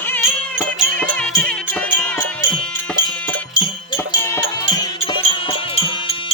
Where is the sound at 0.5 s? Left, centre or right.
Centre.